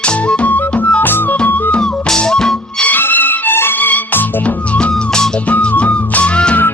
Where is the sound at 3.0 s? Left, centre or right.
Left.